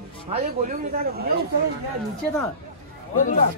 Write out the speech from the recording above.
हाँ, ये गोलियों निकालो, ये उस समय नीचे था।